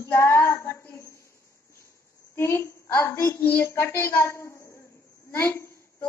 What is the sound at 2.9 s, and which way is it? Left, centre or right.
A woman's voice, left.